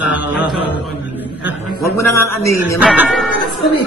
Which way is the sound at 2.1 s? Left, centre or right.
Left.